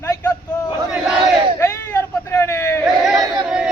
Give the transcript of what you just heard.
నాయకత్వం. జై యరపతినేని.